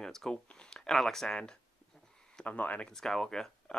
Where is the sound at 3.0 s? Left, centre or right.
Centre.